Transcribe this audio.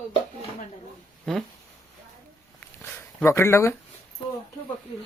बकरीला टाकू. हो, ठेव बकरी.